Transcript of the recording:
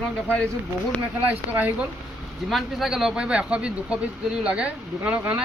আপোনাক দেখুৱাই দিছোঁ, বহুত মেখেলা ষ্টক আহি গ'ল। যিমান পিচ লাগে ল'ব পাৰিব, 100 পিচ, 200 পিচ যদিও লাগে দোকানৰ কাৰণে।